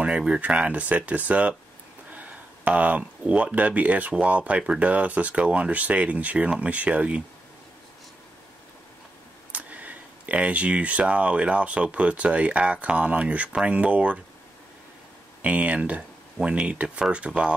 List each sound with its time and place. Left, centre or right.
0.0 s speech: centre
9.5 s speech: right
15.4 s speech: centre